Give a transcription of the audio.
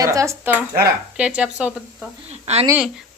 असतं धरा. केचप सोबत आणि.